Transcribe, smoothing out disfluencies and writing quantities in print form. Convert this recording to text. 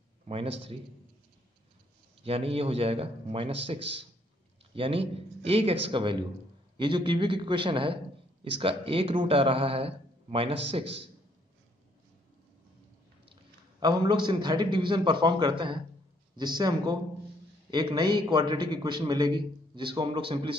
-3, यानी ये हो जाएगा -6। यानी एक एक्स का वैल्यू, ये जो क्यूबिक इक्वेशन है इसका एक रूट आ रहा है -6। अब हम लोग synthetic division perform करते हैं, जिससे हमको एक नई क्वाड्रेटिक इक्वेशन मिलेगी, जिसको हम लोग सिंपली।